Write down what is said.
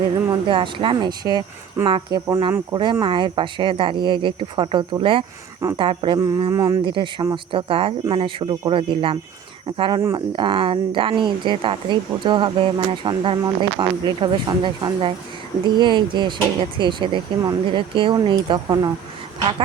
মধ্যে আসলাম, এসে মাকে প্রণাম করে মায়ের পাশে দাঁড়িয়ে যে একটু ফটো তুলে তারপরে মন্দিরের সমস্ত কাজ মানে শুরু করে দিলাম। কারণ জানি যে তাড়াতাড়ি পুজো হবে, মানে সন্ধ্যার মধ্যেই কমপ্লিট হবে, সন্ধ্যায় সন্ধ্যায় দিয়ে এই যে এসে গেছি, এসে দেখি মন্দিরে কেউ নেই তখনও, ফাঁকা।